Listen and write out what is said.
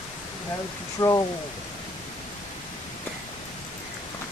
Get out of control.